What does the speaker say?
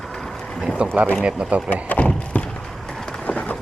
Itong clarinet na to, pre.